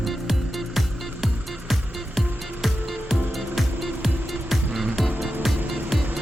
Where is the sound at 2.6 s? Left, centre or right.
Centre.